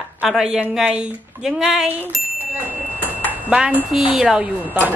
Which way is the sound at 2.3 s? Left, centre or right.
Right.